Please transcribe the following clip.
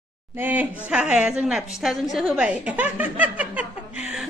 नै साहाया जोंना फिथाजोंसो होबाय।